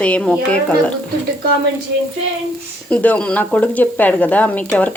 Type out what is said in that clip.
Same ఒకే colour. గుర్తుంటే comment చేయండి friends. ఇదో నా కొడుకు చెప్పాడు కదా, మీకు ఎవరికి.